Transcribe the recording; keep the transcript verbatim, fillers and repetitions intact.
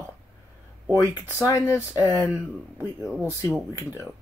Or you could sign this and we, we'll see what we can do.